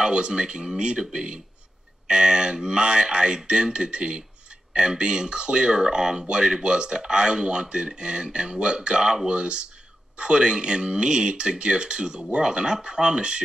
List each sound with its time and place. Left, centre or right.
0.0 s speech: right